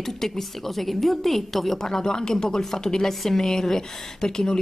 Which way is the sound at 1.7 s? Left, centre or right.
Centre.